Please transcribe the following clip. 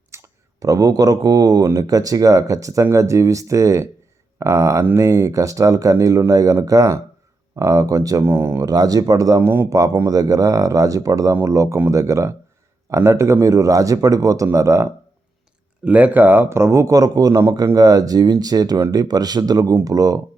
ప్రభు కొరకు నిక్కచ్చిగా ఖచ్చితంగా జీవిస్తే అన్ని కష్టాలు కన్నీళ్ళు ఉన్నాయి కనుక కొంచెము రాజీ పడదాము పాపము దగ్గర, రాజీ పడదాము లోకము దగ్గర అన్నట్టుగా మీరు రాజీ పడిపోతున్నారా? లేక ప్రభు కొరకు నమ్మకంగా జీవించేటువంటి పరిశుద్ధుల గుంపులో